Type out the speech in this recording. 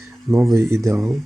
Новий ідеал.